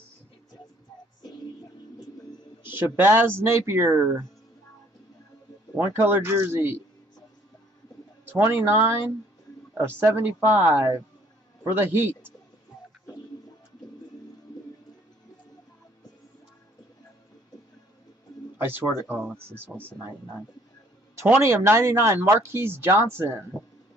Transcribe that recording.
Shabazz Napier. One color jersey. 29 of 75 for the Heat. I swear to... Oh, this one's to 99. 20 of 99, Marquise Johnson.